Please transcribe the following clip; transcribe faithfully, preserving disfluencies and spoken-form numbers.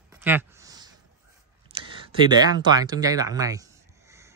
Nha. Thì để an toàn trong giai đoạn này.